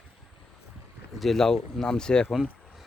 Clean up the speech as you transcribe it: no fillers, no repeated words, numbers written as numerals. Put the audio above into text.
যে লাউ নামছে এখন।